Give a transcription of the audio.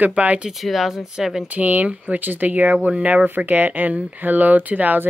Goodbye to 2017, which is the year I will never forget, and hello 2000.